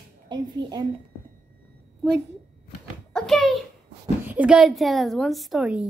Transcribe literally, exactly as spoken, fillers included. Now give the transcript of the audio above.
N V M. Wait. Okay. It's going to tell us one story.